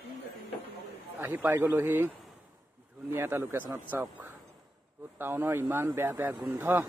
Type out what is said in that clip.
আহি পাই গ'লোহি ধুনীয়া এটা লোকেশ্যনত। চাওক, তো টাউনৰ ইমান বেয়া বেয়া গোন্ধ।